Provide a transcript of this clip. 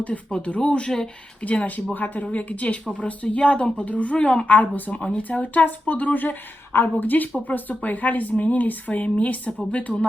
Motyw podróży, gdzie nasi bohaterowie gdzieś po prostu jadą, podróżują, albo są oni cały czas w podróży, albo gdzieś po prostu pojechali, zmienili swoje miejsce pobytu.